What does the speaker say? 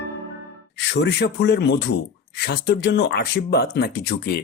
সরিষা ফুলের মধু স্বাস্থ্যের জন্য আশীর্বাদ নাকি ঝুঁকি?